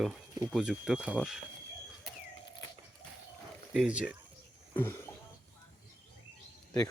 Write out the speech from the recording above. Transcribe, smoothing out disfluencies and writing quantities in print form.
উপযুক্ত খাবার। এই যে। দেখুন।